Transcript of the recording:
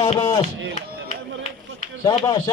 شاباش شاباش۔